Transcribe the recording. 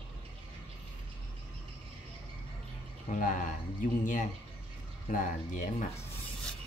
Là dung nhan, là vẻ mặt.